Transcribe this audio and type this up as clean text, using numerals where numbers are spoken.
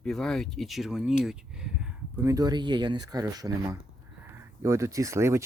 Співають і червоніють. Помідори є, я не скажу, що нема. І от оці сливочки.